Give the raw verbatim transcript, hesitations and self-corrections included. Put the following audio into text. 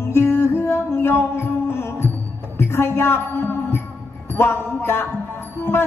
เยื้องยง ขยับ หวังจะมา